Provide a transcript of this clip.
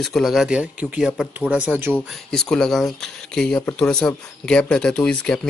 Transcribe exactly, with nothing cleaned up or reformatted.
इसको लगा दिया है, क्योंकि यहाँ पर थोड़ा सा जो इसको लगा के यहाँ पर थोड़ा सा गैप रहता है, तो इस गैप में।